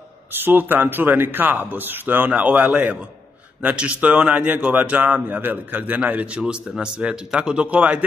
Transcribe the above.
Sultan čuveni Kabus, što je ona, ova levo, znači što je ona njegova džamija velika, gde je najveći luster na svetu. I tako dok ovaj